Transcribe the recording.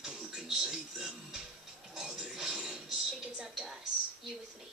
Who can save them are their kids. I think it's up to us, you with me.